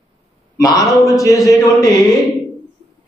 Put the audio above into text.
మానవులు చేసేటువంటి.